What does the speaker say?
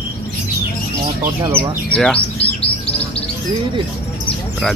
Motornya loh, Pak. Ya. Ini.